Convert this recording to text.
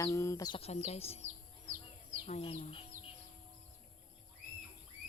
Ang basakan, guys. Ayan o.